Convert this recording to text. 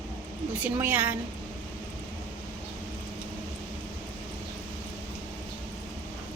Ubusin mo yan.